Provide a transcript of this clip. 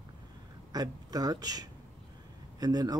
I touch, and then I